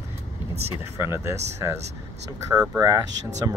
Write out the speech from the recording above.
You can see the front of this has some curb rash and some